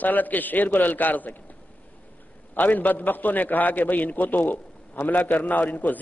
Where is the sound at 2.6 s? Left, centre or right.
Left.